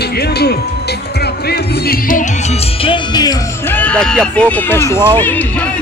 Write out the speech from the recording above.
Chegando para dentro de poucos instantes. Daqui a pouco, pessoal.